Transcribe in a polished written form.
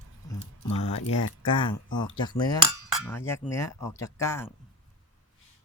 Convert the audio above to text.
มาแยกก้างออกจากเนื้อ มาแยกเนื้อออกจากก้าง